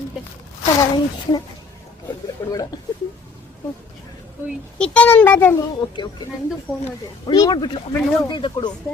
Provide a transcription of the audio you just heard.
ಇತ್ತ ನನ್ನ ಬ್ಯಾಗಲ್ಲಿ. ಓಕೆ, ನಂದು ಫೋನ್ ಅದೇ. ನೋಡ್ಬಿಟ್ಲು ಆಮೇಲೆ ನೋಡ್ದೆ ಇದ್ದ ಕೊಡು.